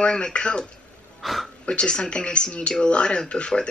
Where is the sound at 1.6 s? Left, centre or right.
Left.